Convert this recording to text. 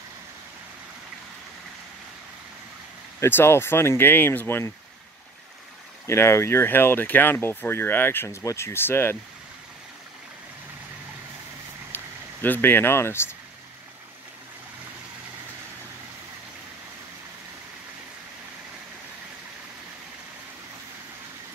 It's all fun and games when, you know, you're held accountable for your actions, what you said. Just being honest.